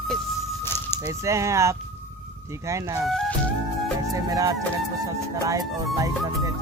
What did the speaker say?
कैसे हैं आप? ठीक है ना? ऐसे मेरा चैनल को सब्सक्राइब और लाइक करते।